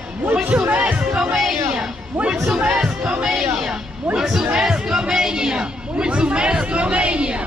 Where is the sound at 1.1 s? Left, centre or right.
Centre.